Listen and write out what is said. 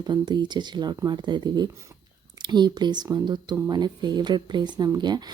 ಬಂದು ಈಚೆ ಚಿಲ್ಔಟ್ ಮಾಡ್ತಾಯಿದ್ದೀವಿ. ಈ ಪ್ಲೇಸ್ ಬಂದು ತುಂಬಾ ಫೇವ್ರೆಟ್ ಪ್ಲೇಸ್ ನಮಗೆ.